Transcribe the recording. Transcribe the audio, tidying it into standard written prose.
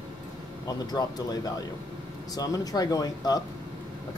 on the drop delay value. So I'm going to try going up a